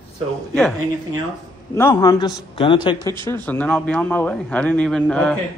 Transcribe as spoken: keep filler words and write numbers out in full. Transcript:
So yeah. Anything else? No, I'm just gonna take pictures and then I'll be on my way. I didn't even uh, Okay.